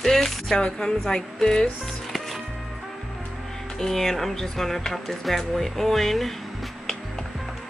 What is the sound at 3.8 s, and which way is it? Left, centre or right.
Speech, centre.